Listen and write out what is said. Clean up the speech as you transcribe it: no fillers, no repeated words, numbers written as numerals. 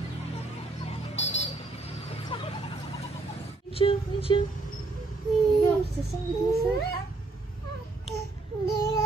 Minshu, Minshu. Are you obsessing with yourself?